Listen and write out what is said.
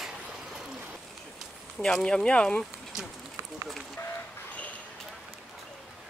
Yum, yum, yum.